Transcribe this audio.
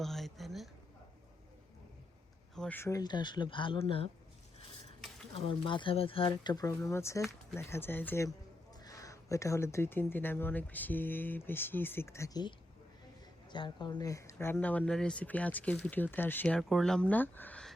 হয়, তাই না? আমার শরীরটা আসলে ভালো না, আমার মাথা ব্যথার একটা প্রবলেম আছে। দেখা যায় যে ওইটা হলে 2-3 দিন আমি অনেক বেশি বেশি সিক থাকি, যার কারণে রান্না বান্নার রেসিপি আজকের ভিডিওতে আর শেয়ার করলাম না।